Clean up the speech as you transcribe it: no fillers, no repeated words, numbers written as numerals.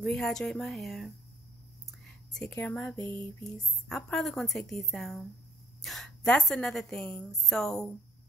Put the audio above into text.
Rehydrate my hair. Take care of my babies. I'm probably gonna take these down. That's another thing. So